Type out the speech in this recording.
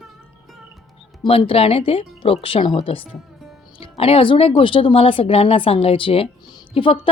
मंत्राने ते प्रोक्षण होत असतं. आणि अजून एक गोष्ट तुम्हाला सगळ्यांना सांगायची आहे की फक्त.